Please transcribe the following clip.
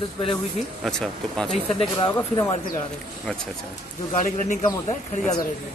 पहले हुई थी। अच्छा, तो 5 कहीं सर ने कराया होगा, फिर हमारे से करा रहे हैं। अच्छा। जो गाड़ी की रनिंग कम होता है, खड़ी ज़्यादा रहती है।